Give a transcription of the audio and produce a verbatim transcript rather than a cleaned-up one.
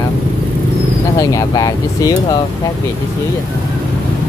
Nó hơi ngà vàng chút xíu thôi, khác biệt chút xíu vậy thôi.